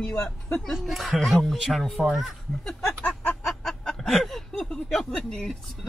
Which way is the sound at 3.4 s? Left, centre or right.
Centre.